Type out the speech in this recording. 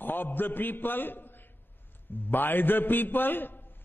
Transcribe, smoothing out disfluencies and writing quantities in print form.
Of the people, by the people.